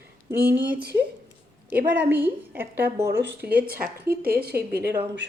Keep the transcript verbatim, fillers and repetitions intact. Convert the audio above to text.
নিয়ে নিয়েছি। এবার আমি একটা বড় স্টিলের ছাঁকনিতে সেই বেলের অংশ।